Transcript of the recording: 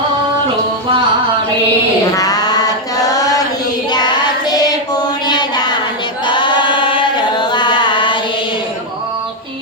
કરવા રે. હાથ દીધા છે પુણ્યદાન કરવા રે. ભક્તિ.